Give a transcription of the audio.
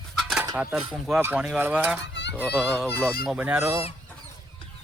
ખાતર પૂંખવા, પાણી વાળવા. તો વ્લોગમાં બન્યા રહો.